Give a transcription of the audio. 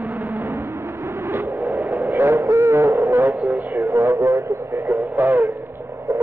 Chancellor announces she is now going to speak in entirety.